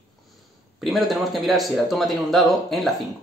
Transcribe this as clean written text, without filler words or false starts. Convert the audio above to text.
Primero tenemos que mirar si el automa tiene un dado en la 5.